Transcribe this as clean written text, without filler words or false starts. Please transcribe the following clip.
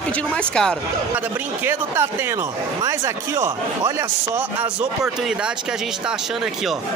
Pedindo mais caro. Cada brinquedo tá tendo, ó. Mas aqui, ó, olha só as oportunidades que a gente tá achando aqui, ó.